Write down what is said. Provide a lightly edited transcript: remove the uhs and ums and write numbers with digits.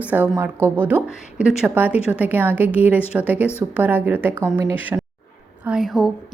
Serve ಮಾಡ್ಕೋಬೋದು. ಇದು ಚಪಾತಿ ಜೊತೆಗೆ ಹಾಗೆ ಗೀ ರೈಸ್ ಜೊತೆಗೆ ಸೂಪರಾಗಿರುತ್ತೆ combination. I hope.